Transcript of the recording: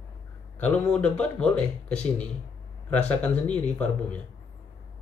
Kalau mau debat boleh ke sini, rasakan sendiri parfumnya.